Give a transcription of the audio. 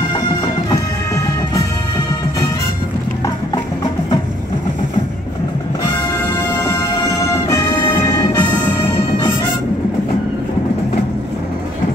(no speech)